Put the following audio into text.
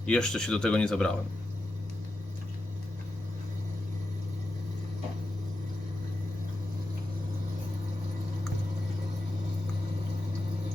Jeszcze się do tego nie zabrałem.